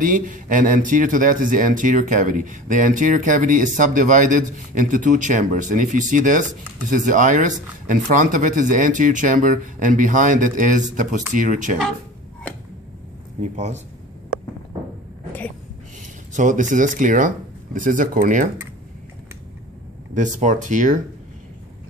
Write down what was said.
And anterior to that is the anterior cavity. The anterior cavity is subdivided into two chambers. And if you see this, this is the iris. In front of it is the anterior chamber, and behind it is the posterior chamber. Can you pause? Okay. So this is a sclera. This is a cornea. This part here.